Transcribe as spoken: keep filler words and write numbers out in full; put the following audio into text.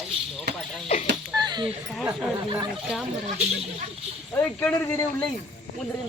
கிணறு உள்ளே.